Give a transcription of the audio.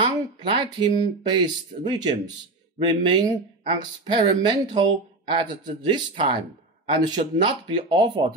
Non-platinum-based regimes remain experimental at this time and should not be offered.